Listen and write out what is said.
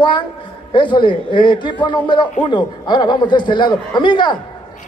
Juan. Eso le, equipo número 1. Ahora vamos de este lado. Amiga.